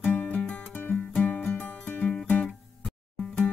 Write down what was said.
(no speech)